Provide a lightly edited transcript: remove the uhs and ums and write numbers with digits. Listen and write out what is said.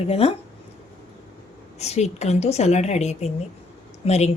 కదా, sweet కార్న్తో salad ready అయిపోయింది. మరి.